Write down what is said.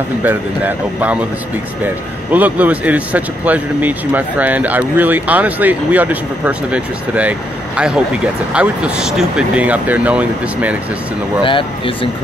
Nothing better than that. Obama who speaks Spanish. Well, look, Luis, it is such a pleasure to meet you, my friend. I really, honestly, we auditioned for Person of Interest today. I hope he gets it. I would feel stupid being up there knowing that this man exists in the world. That is incredible.